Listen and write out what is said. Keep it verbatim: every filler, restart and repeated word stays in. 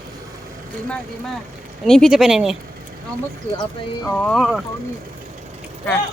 ดีมากดีมาก อันนี้พี่จะไปไหนเนี่ย เอามะเขือเอาไป อ๋อ เขานี่ ค่ะ